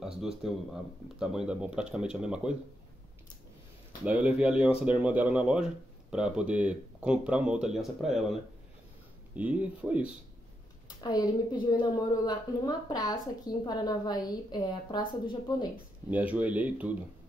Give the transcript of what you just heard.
As duas têm o tamanho da mão praticamente a mesma coisa. Daí eu levei a aliança da irmã dela na loja pra poder comprar uma outra aliança pra ela, né? E foi isso. Aí ele me pediu em namoro lá numa praça aqui em Paranavaí, é a Praça do Japonês. Me ajoelhei e tudo.